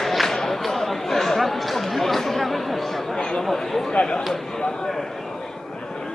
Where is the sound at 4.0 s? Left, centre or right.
Left.